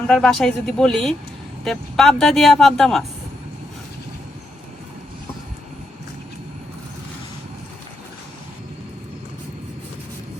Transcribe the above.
আমরা বাসায় যদি বলি তে পাবদা দিয়া পাবদা মাছ।